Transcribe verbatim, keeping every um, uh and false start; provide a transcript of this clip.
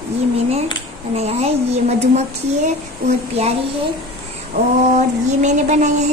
ये मैंने बनाया है। ये मधुमक्खी है, बहुत प्यारी है। और ये मैंने बनाया है।